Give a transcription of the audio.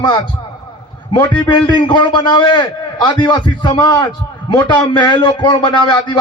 સમાજ. મોટી બિલ્ડિંગ કોણ બનાવે? આદિવાસી સમાજ. મોટા મહેલો કોણ બનાવે? આદિવાસી.